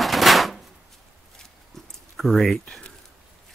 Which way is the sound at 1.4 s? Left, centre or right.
Centre.